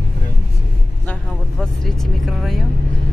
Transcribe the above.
Ага, вот 23-й микрорайон.